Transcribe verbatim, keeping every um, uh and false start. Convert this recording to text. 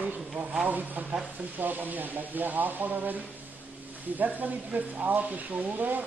For how he contacts himself on the end. Like we are half already. See, that's when he drifts out the shoulder.